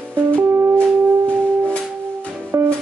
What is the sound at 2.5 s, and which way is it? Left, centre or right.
Music, right.